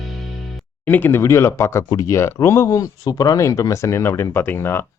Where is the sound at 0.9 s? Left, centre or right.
Left.